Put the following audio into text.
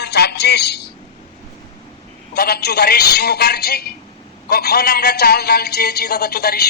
চাচ্ছিস দাদা চুদারিশ মুখার্জি? কখন আমরা চাল ডাল চেয়েছি দাদা চুদারিশ?